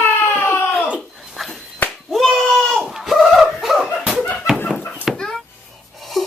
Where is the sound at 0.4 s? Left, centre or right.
Left.